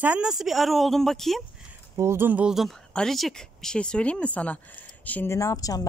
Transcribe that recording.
Sen nasıl bir arı oldun bakayım? Buldum buldum. Arıcık, bir şey söyleyeyim mi sana? Şimdi ne yapacağım ben?